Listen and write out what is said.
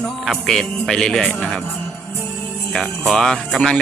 อัปเกรดไปเรื่อยๆนะครับ ก็ขอกำลัง